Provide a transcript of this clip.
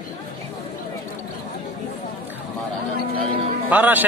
Параш.